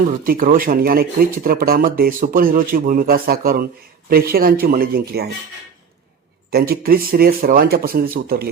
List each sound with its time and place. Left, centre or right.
0.3 s speech: right
6.5 s speech: right